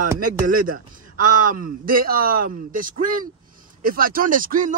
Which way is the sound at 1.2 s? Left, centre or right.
Right.